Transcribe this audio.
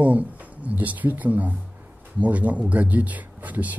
Действительно можно угодить в.